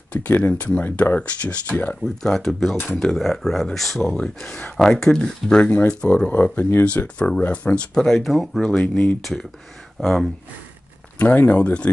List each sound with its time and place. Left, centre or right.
0.1 s speech: left
2.2 s speech: centre
4.7 s speech: centre
11.1 s speech: left